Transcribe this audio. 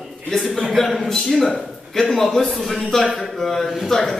Если полигамен мужчина, к этому относится уже не так.